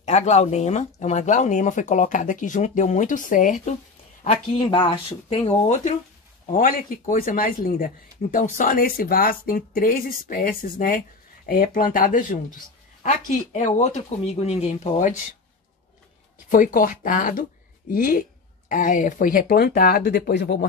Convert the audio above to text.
Aglaonema, é uma aglaonema, foi colocada aqui junto, deu muito certo. Aqui embaixo tem outro, olha que coisa mais linda. Então, só nesse vaso tem três espécies, né, plantadas juntos. Aqui é outro Comigo Ninguém Pode, que foi cortado e foi replantado. Depois eu vou mostrar.